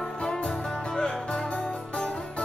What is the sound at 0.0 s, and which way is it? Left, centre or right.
Music, left.